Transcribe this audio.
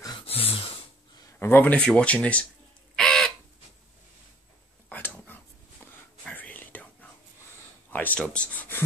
And Robin, if you're watching this, I don't know. I really don't know. Hi, Stubbs.